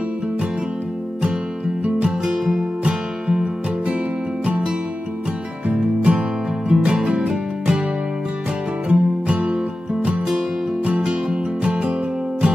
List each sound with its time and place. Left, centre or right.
1.9 s music: right
2.2 s music: centre
5.7 s music: right
8.8 s music: right
11.0 s music: right